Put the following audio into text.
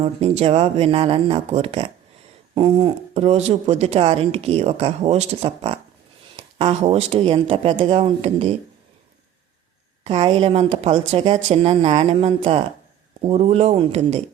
నోటి నుంచి జవాబు వినాలని నా కోరిక. ఊహు, రోజు పొద్దుట 6ంటికి ఒక హోస్ట్ తప్ప. ఆ హోస్ట్ ఎంత పెద్దగా ఉంటుంది? కాయిలమంత పల్చగా చిన్న నాణెమంత ఉరువులో ఉంటుంది.